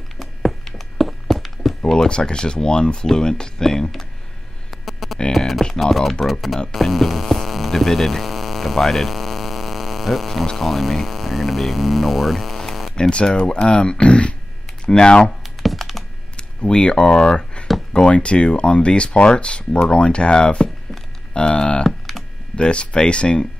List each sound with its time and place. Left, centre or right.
0.2 s a sound: centre
1.9 s speech: left
4.6 s a sound: centre
5.3 s speech: centre
6.7 s hum: centre
10.6 s speech: centre
13.1 s speech: left
15.6 s computer keyboard: centre
16.3 s speech: left
21.3 s typing: left
21.8 s computer keyboard: centre
22.6 s speech: left